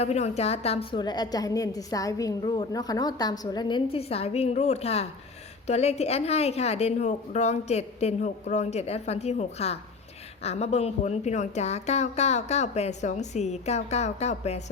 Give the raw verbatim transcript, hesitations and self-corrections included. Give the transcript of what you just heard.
พี่น้องจ้าตามสูตรและแอดจะให้เน้นที่สายวิ่งรูดเนาะค่ะเนาะตามสูตรและเน้นที่สายวิ่งรูดค่ะ ตัวเลขที่แอดให้ค่ะ เด่น หก รอง เจ็ด เด่น หก รอง เจ็ด แอดฟันที่ หก ค่ะ อ่ามาเบิ่งผลพี่น้องจ้าเก้า เก้า เก้า แปด สอง สี่ เก้า เก้า เก้า แปด